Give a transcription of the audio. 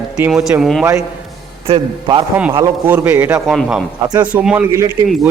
Team হচ্ছে মুম্বাই, সে perform ভালো করবে এটা কনফার্ম। আচ্ছা, শুভমান গিলের টিম।